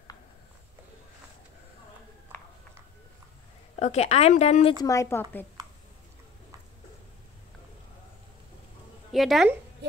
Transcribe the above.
Okay, I'm done with my Poppit. You're done?